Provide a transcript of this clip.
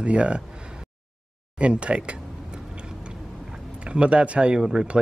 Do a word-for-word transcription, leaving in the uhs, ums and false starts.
the uh, intake. But that's how you would replace.